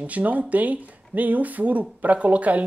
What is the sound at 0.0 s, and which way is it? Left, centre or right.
Speech, right.